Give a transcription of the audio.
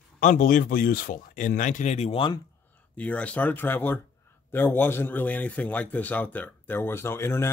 Unbelievably useful. In 1981, the year I started Traveller, there wasn't really anything like this out there. There was no internet.